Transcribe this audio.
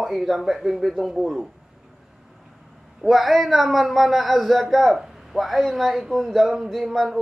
Sampai ping 70. Wa aina man mana az-zakat? Wa aina ikun dalem diman.